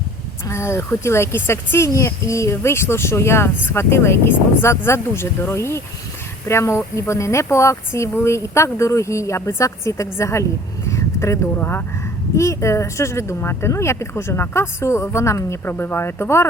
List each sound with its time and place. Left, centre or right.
0.4 s speech: left
10.8 s a sound: left
12.4 s speech: left